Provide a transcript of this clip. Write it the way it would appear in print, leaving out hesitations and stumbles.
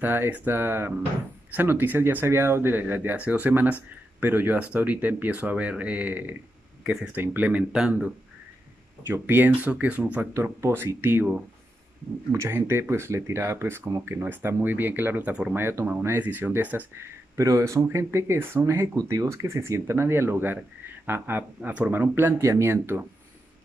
Esa noticia ya se había dado desde hace 2 semanas, pero yo hasta ahorita empiezo a ver que se está implementando. Yo pienso que es un factor positivo. Mucha gente pues le tira pues como que no está muy bien que la plataforma haya tomado una decisión de estas, pero son gente que son ejecutivos que se sientan a dialogar, a formar un planteamiento.